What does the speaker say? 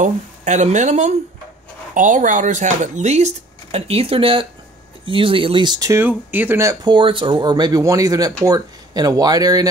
At a minimum, all routers have at least an Ethernet, usually at least two Ethernet ports, or maybe one Ethernet port and a wide area